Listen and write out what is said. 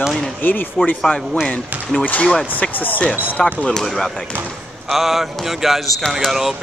An 80-45 win in which you had 6 assists. Talk a little bit about that game. Guys just kind of got open.